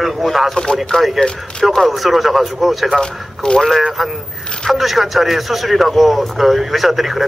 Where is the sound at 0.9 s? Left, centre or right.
Left.